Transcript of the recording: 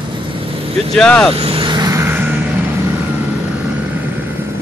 Good job.